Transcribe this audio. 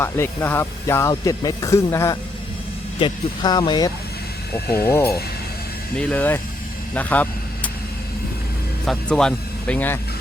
เหล็กนะครับ ยาว 7 เมตรครึ่งนะฮะ 7.5 เมตร โอ้โห นี่เลยนะครับ สัดส่วนเป็นไง